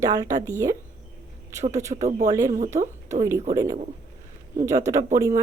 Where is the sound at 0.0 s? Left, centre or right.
Centre.